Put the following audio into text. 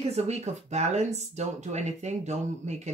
Is a week of balance. Don't do anything. Don't make any.